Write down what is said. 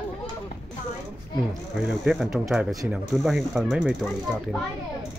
Rei lo te kan tawngtai ve chin ang tun bak hi kal mai mai tawh loh takin.